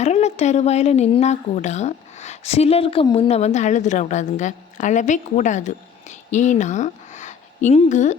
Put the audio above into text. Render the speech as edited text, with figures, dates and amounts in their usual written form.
மரண தருவாயில் நின்னா கூட சிலருக்கு முன்ன வந்து அழுதுடக்கூடாதுங்க, அழவே கூடாது. ஏன்னா இங்கு.